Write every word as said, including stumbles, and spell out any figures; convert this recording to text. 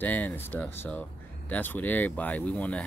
And stuff. So that's what everybody, we wanna.